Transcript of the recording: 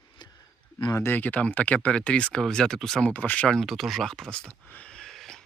Ну, а деякі там таке перетріскали, взяти ту саму прощальну, то жах просто.